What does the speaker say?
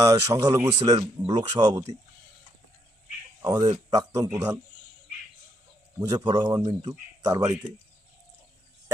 সংখ্যালঘু সেলের ব্লক সভাপতি আমাদের প্রাক্তন প্রধান মুজাফফর রহমান মিন্টু, তার বাড়িতে।